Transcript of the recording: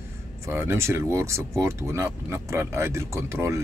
فنمشي لل work support ونقرا ال idle control.